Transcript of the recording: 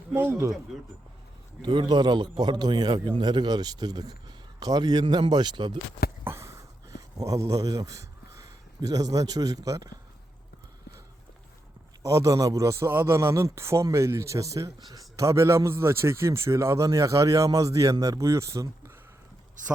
Ne oldu? 4 Aralık, pardon ya, günleri karıştırdık. Kar yeniden başladı. Vallahi hocam. Birazdan çocuklar. Adana burası. Adana'nın Tufanbeyli ilçesi. Tabelamızı da çekeyim şöyle. Adana'ya kar yağmaz diyenler buyursun.